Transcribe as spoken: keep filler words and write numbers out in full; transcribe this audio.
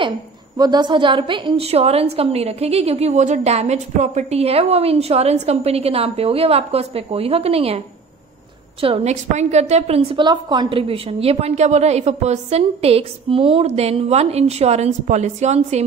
वो दस हजार रुपए इंश्योरेंस कंपनी रखेगी, क्योंकि वो जो डैमेज प्रॉपर्टी है वो अब इंश्योरेंस कंपनी के नाम पे होगी, अब आपको उस पर कोई हक नहीं है। चलो नेक्स्ट पॉइंट करते हैं, principle of contribution. ये पॉइंट क्या बोल रहा है, if a person takes more than one insurance policy on same।